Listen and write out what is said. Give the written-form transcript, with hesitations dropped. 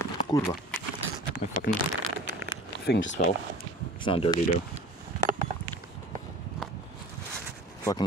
Kurwa. My fucking thing just fell. It's not dirty though. Fucking.